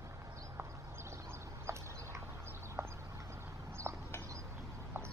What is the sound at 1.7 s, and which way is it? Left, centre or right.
Horse, right.